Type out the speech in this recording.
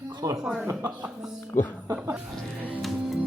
콜.